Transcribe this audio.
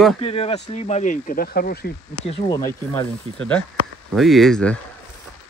Переросли маленько, да, хороший, тяжело найти маленький-то, да? Ну, есть, да.